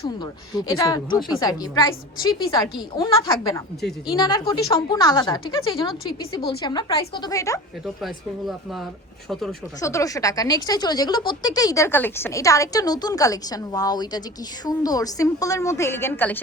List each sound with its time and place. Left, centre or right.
0.5 s speech: centre
9.3 s speech: centre